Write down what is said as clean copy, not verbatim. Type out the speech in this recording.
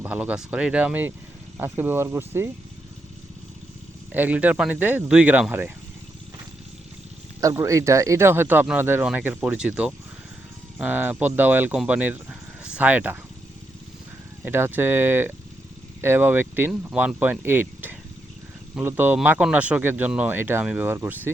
ভালো কাজ করে। এটা আমি আজকে ব্যবহার করছি 1 লিটার পানিতে 2 গ্রাম হারে। তারপর এটা হয়তো আপনাদের অনেকের পরিচিত, পদ্মা অয়েল কোম্পানির সায়েটা। এটা হচ্ছে অ্যাবামেকটিন 1.8, মূলত মাকড়নাশকের জন্য এটা আমি ব্যবহার করছি।